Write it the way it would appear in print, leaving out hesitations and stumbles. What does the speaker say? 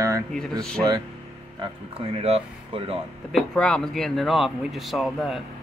Use it as a shim. This way. After we clean it up, put it on. The big problem is getting it off, and we just solved that.